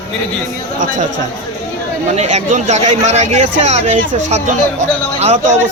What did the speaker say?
মেরে দিয়েছে। আচ্ছা আচ্ছা, মানে একজন জায়গায় মারা গিয়েছে আর এই হচ্ছে সাতজন আহত অবস্থা।